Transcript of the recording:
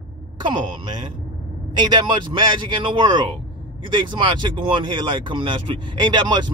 Come on, man. Ain't that much magic in the world. You think somebody check the one headlight coming down the street? Ain't that much.